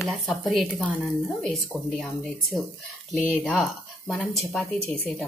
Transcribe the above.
ఇలా సపరేట్గా నన్ను వేసుకోండి ఆమ్లెట్స్. లేదా మనం చపాతీ చేసేటప్పుడు.